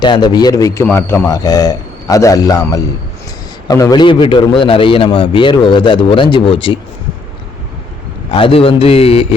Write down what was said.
அந்த வியர்வைக்கு மாற்றமாக, அது அல்லாமல். நம்ம வெளியே போயிட்டு வரும்போது நிறைய நம்ம வியர்வை வந்து அது உறைஞ்சி போச்சு. அது வந்து.